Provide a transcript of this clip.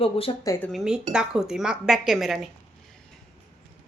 बघू शकताय तुम्ही, मी दाखवते बॅक कॅमेराने.